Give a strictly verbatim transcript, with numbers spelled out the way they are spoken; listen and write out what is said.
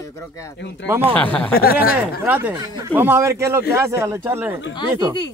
Vamos, mírenme, espérate. Vamos a ver qué es lo que hace al echarle. Listo.